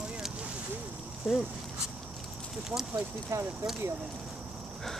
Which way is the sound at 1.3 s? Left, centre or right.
Centre.